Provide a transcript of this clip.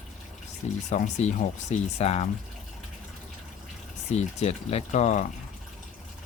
42 46 43 47 และก็